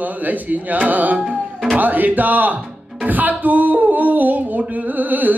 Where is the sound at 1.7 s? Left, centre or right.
Right.